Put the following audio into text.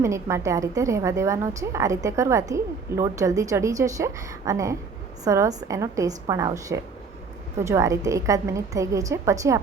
Minute માટે આ રીતે રહેવા દેવાનો છે. આ રીતે કરવાથી લોટ જલ્દી ચડી જશે અને સરસ એનો ટેસ્ટ પણ આવશે. તો જો આ રીતે એકાદ મિનિટ થઈ ગઈ છે, પછી.